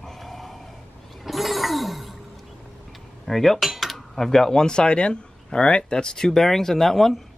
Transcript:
There you go. I've got one side in. All right, that's two bearings in that one.